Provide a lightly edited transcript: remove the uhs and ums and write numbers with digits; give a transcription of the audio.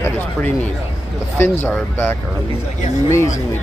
That is pretty neat. The fins are back are amazingly